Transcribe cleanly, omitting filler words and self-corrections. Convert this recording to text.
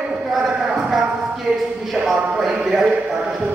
Por trás daquelas casas que eles me chamaram para ir ver a questão.